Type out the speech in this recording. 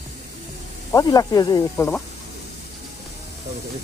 कति लाग्छ यो चाहिँ एकपल्टमा?